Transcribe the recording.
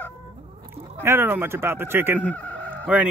I don't know much about the chicken or any.